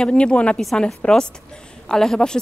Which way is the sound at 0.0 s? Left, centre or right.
Centre.